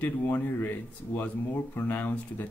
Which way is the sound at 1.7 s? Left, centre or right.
Left.